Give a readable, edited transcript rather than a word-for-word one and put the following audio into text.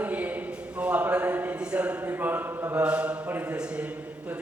તો આપણને ત્રીજી શરતની પણ ખબર પડી જશે. તો.